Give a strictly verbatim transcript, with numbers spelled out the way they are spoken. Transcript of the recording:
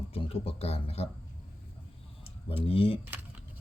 จงทุกประการนะครับ วันนี้